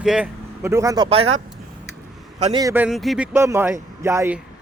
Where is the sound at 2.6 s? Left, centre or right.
Centre.